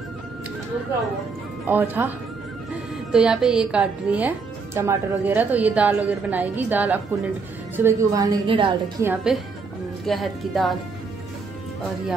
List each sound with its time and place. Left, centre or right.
1.7 s a woman's voice: centre
9.0 s a woman's voice: centre